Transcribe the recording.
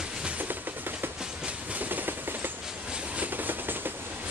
(no speech)